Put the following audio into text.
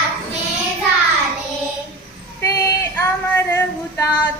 झाले. ते अमर हुतात्मे.